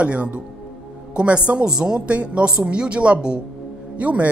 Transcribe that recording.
Começamos ontem nosso humilde labor, e o